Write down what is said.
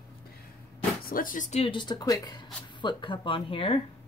So let's just do just a quick flip cup on here.